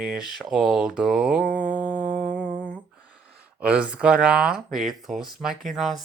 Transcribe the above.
Oldu. Izgara ve tost makinesi.